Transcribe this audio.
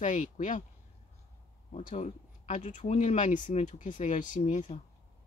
있고요. 저 아주 좋은 일만 있으면 좋겠어요. 열심히 해서.